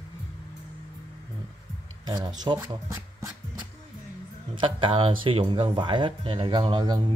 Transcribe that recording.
Đây là xốp thôi. Tất cả là sử dụng gân vải hết. Đây là gân loại gân.